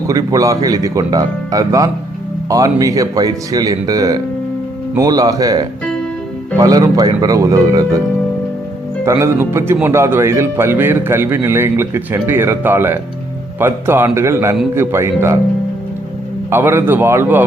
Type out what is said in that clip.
குறிப்புகளாக எழுதி கொண்டார். அதுதான் ஆன்மீக பயிற்சிகள் என்ற நூலாக பலரும் பயன்பெற உதவுகிறது. தனது 33வது வயதில் பல்வேறு கல்வி நிலையங்களுக்கு சென்று ஏறத்தாழ 10 ஆண்டுகள் நன்கு பயின்றார். அவரது வாழ்வு.